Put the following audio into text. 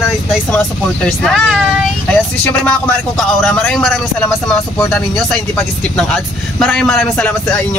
Na sa mga supporters namin. Hi! Ayan, siyempre mga kumare kong ka-aura, maraming maraming salamat sa mga suporta ninyo sa hindi pag-skip ng ads. Maraming maraming salamat sa inyo.